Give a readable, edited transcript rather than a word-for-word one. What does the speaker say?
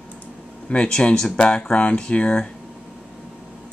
May change the background here.